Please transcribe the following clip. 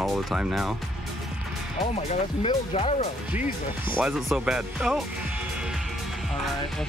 All the time now. Oh my God, that's middle gyro. Jesus. Why is it so bad? Oh. All right, let's